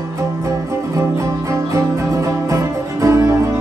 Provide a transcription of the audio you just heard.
(no speech)